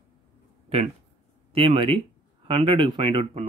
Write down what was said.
10. இதே மாதிரி 100க்கு ஃபைண்ட் அவுட் பண்ணுவோம்.